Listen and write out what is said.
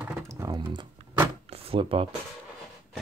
Flip up.